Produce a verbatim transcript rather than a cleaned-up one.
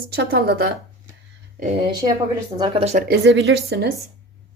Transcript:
Çatalla da e, şey yapabilirsiniz arkadaşlar, ezebilirsiniz.